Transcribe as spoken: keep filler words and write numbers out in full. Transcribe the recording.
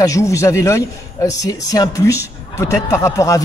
Joue, vous avez l'œil, c'est un plus peut-être par rapport à